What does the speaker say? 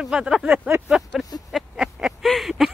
Para atrás, le doy para frente.